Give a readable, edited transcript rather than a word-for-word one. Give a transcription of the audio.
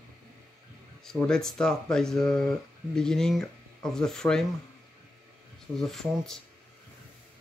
So let's start by the beginning of the frame, so the front.